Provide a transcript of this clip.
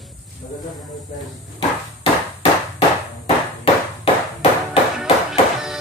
Maganda kung may tiles.